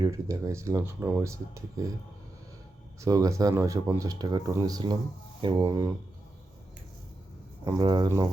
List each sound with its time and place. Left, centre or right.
0.0 s speech: centre
3.0 s speech: centre
7.6 s speech: centre